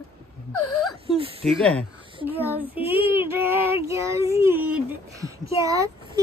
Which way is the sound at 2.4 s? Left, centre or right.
Centre.